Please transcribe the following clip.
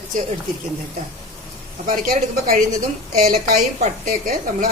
എടുത്തിരിക്കുന്നത് കേട്ടോ. അപ്പോൾ അരയ്ക്കാനെടുക്കുമ്പോൾ കഴിയുന്നതും ഏലക്കായും പട്ടയൊക്കെ നമ്മൾ